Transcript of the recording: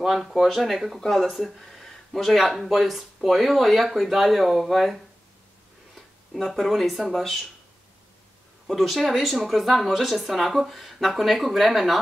Van kože, nekako kao da se možda bolje spojilo, iako i dalje na prvu nisam baš oduševljena. Vidjet ćemo kroz dan, možda će se onako nakon nekog vremena.